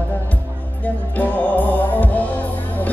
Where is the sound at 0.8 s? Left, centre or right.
Left.